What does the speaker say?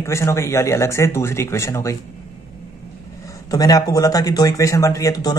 Equation हो गई, ये वाली अलग से दूसरी इक्वेशन हो गई। तो मैंने आपको बोला था कि दो इक्वेशन बन रही है तो दोनों।